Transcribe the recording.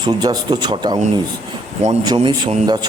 সূর্যাস্ত 6টা 19, পঞ্চমী সন্ধ্যা।